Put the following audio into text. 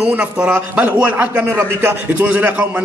افتراه بل هو الحق من ربك لتنذر قوما.